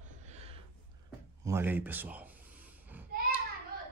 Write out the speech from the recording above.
Olha aí, pessoal.